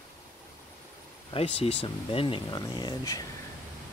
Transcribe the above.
I see some bending on the edge.